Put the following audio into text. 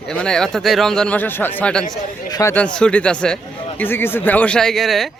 মানে অর্থাৎ এই রমজান মাসে শয়তান শয়তান ছুটিতে আছে। কিছু কিছু ব্যবসায়ীদের।